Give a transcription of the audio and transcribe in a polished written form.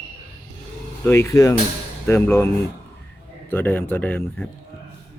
โดยเครื่องเติมลม ตัวเดิมตัวเดิมนะครับ